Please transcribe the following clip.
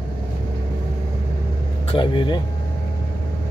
Kabiri.